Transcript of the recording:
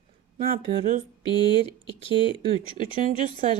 Ne yapıyoruz? 1, 2, 3. Üçüncü sarı.